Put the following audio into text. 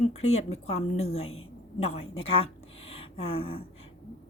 เครียดมีความเหนื่อยหน่อยนะคะ